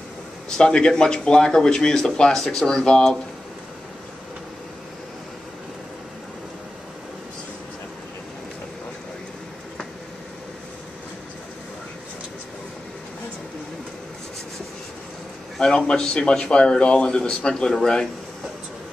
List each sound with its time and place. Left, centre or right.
0.5 s speech: centre
15.6 s speech: centre